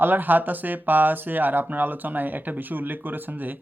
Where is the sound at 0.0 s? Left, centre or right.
Right.